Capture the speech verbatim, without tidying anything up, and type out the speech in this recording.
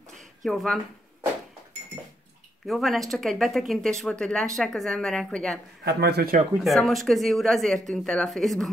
Jó van. Jó van, ez csak egy betekintés volt, hogy lássák az emberek, hogy a, Hát majd, hogyha a kutyák... a Szamosközi úr azért tűnt el a Facebook.